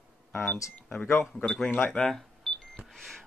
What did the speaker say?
And there we go, we've got a green light there.